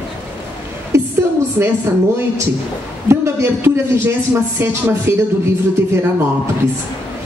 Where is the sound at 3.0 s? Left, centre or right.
Right.